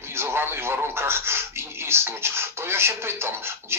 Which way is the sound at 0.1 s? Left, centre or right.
Right.